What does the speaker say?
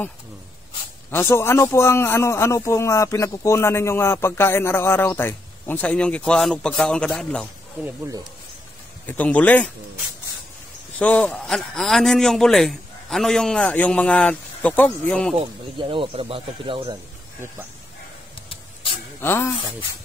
So ano pong pinagkukunan ninyong pagkain araw-araw, tay? Unsa inyong gikuhaan og pagkaon kada adlaw? Kini bule. Itong bule. So aanhin yung bule? Ano yung mga tukog, yung Tukog, baligya na mo para bahatong pilauran. Nipa. Ah. Kahit.